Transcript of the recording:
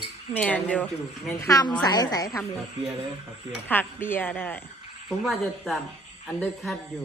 แมนอยู่ แมนจู ทำใส่ใส่ทำอยู่ ถักเปียเลยถักเปีย ถักเบียร์ได้ ผมว่าจะตัด undercut อยู่